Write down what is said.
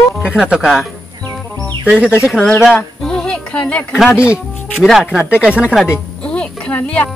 Khe khna toka. Tei se khna da. Khna le, khna di. Mira, khna, tei kaisa na khna di. Khna liya.